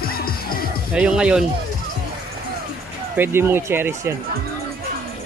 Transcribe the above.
Ngayon, pwede mong i-cherish yan.